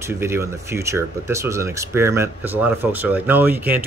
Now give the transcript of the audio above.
video in the future, but this was an experiment because a lot of folks are like, no, you can't